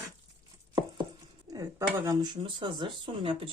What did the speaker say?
Evet, baba ganuşumuz hazır. Sunum yapacağım.